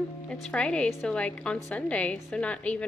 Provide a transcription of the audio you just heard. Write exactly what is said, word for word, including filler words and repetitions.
It's Friday, so like on Sunday, so not even.